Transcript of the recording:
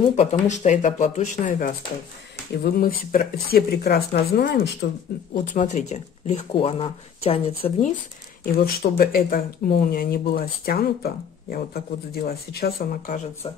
Потому что это платочная вязка. И мы все прекрасно знаем, что, вот смотрите, легко она тянется вниз. И вот чтобы эта молния не была стянута, я вот так вот сделала. Сейчас она кажется.